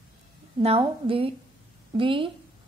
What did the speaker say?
Now we